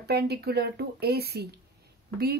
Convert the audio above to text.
Perpendicular to AC. B.